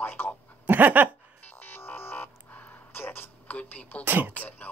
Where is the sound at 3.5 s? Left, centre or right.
Left.